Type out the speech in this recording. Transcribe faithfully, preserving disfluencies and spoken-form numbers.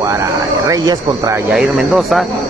Reyes contra Jair Mendoza.